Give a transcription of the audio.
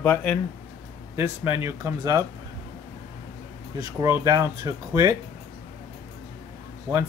Button, this menu comes up. You scroll down to quit. Once